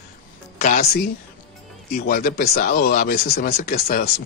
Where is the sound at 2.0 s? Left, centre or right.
Left.